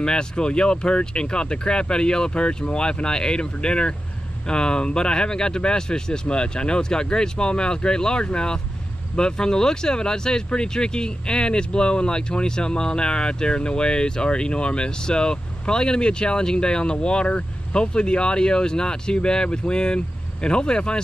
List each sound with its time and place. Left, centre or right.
0.0 s speech: left